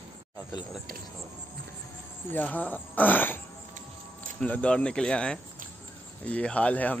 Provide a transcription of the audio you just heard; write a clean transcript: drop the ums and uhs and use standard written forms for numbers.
यहाँ हम लोग दौड़ने के लिए आए हैं। ये हाल है हम।